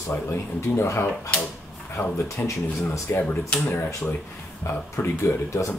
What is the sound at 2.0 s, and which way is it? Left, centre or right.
Speech, left.